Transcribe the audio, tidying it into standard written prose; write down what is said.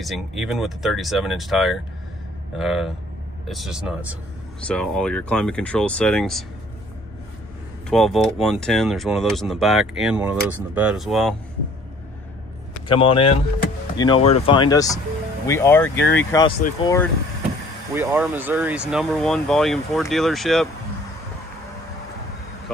Even with the 37-inch tire, it's just nuts. So all your climate control settings, 12 volt 110, there's one of those in the back and one of those in the bed as well. Come on in, you know where to find us. We are Gary Crossley Ford. We are Missouri's #1 volume Ford dealership.